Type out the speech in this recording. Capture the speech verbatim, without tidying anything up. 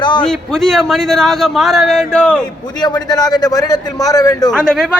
நீ புதிய மனிதனாக மாற வேண்டும். நீ புதிய மனிதனாக இந்த வருடத்தில் மாற வேண்டும். அந்த விப.